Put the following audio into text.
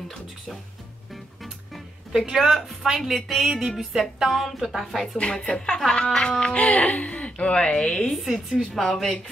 Introduction. Fait que là, fin de l'été, début septembre, toi ta fête c'est au mois de septembre. Ouais. Sais-tu où je m'en vais avec?